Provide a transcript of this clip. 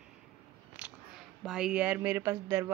भाई यार मेरे पास दरवाजा।